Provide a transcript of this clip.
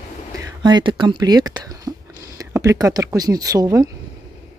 А это комплект. Аппликатор Кузнецова.